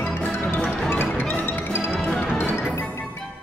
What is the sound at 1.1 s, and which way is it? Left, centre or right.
Music, left.